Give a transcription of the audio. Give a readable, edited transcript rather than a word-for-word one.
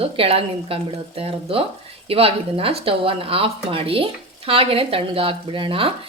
ಕೆಳಗೆ ನಿಂತ್ಕೊಂಡ್ಬಿಡುತ್ತೆ ಅರ್ದು. ಇವಾಗ ಇದನ್ನು ಸ್ಟವನ್ನು ಆಫ್ ಮಾಡಿ ಹಾಗೆಯೇ ತಣ್ಣಗೆ ಹಾಕ್ಬಿಡೋಣ.